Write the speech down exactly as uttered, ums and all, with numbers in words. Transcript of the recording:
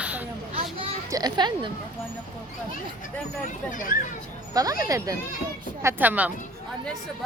Efendim? Babaanne korkar. Ben merdivenden ineceğim. Bana mı dedin? Ha tamam. Annesi.